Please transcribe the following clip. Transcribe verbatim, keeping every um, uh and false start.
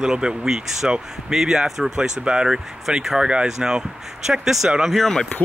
Little bit weak, so maybe I have to replace the battery. If any car guys know. Check this out. I'm here on my pool.